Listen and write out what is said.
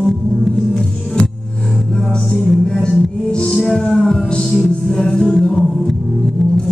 Lost in imagination, she was left alone.